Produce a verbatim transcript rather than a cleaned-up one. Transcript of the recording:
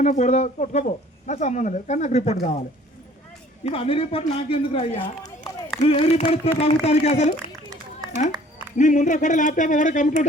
బురద కొట్టుకోపో, నాకు సంబంధం లేదు, కానీ నాకు రిపోర్ట్ కావాలి. ఇవి అన్ని రిపోర్ట్ నాకెందుకు అయ్యా? నువ్వు ఏ రిపోర్ట్ ఇస్తావు ప్రభుత్వానికి అసలు? ఆ? నీ ముందర కూడా ల్యాప్టాప్ కూడా కంప్యూటర్.